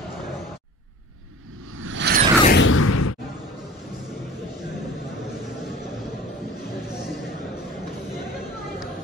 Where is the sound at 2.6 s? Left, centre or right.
Left.